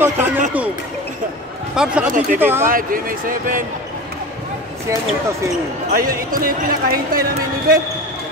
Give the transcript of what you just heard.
Channel 2. Paps, naka-video to ha. TV5, GMA 7. CNN to, CNN. Ayun, ito na yung pinakahintay namin event.